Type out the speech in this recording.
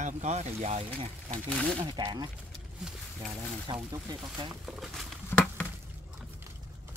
Không có thì dời cả nhà, đằng kia nước nó hơi cạn á. Giờ đây này sâu chút cái có cá.